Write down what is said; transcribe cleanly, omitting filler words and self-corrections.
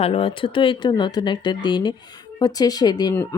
ভালো আছো। তো এই তো নতুন একটা দিন হচ্ছে সেদিন।